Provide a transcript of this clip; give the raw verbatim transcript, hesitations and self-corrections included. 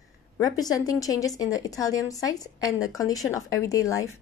Representing changes in the Italian site and the condition of everyday life.